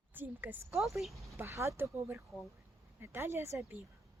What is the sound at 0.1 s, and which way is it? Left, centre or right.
Speech, right.